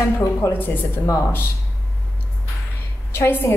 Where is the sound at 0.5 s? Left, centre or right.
Left.